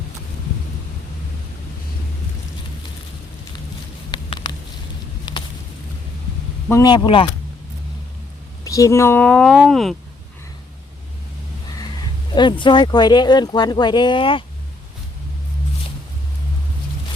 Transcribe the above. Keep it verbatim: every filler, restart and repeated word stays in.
เบิ่งแน่พุ่นล่ะ พี่น้อง เอิ้นซอยข่อยเด้เอิ้นขวัญข่อยเด้